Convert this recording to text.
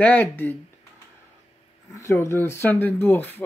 Dad did. So the son didn't do